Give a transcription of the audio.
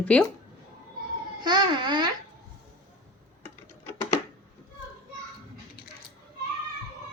You? हाँ।